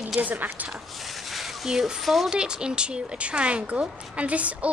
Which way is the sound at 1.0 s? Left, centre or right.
Centre.